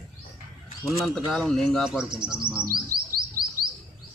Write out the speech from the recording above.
ఉన్నంతకాలం నేను కాపాడుకుంటాను మా అమ్మని.